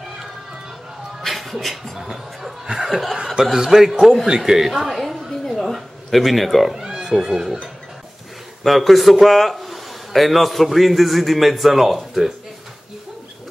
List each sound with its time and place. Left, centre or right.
1.2 s music: centre
2.0 s speech: centre
4.8 s a sound: centre
6.7 s cat: centre
7.1 s speech: centre
8.6 s a man's voice: centre